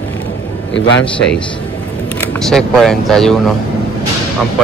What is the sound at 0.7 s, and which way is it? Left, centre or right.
Speech, left.